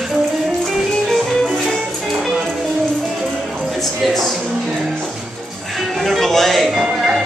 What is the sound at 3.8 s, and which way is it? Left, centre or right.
Music, centre.